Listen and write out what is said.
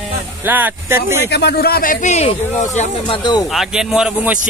Lah, tadi. Sampai ke Madura, Pak Epi. Bungo siap membantu. Agen Muara Bungo.